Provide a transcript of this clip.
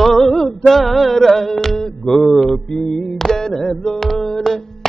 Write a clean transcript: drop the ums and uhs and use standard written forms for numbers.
ఉద్ధార Gopi జనలోల.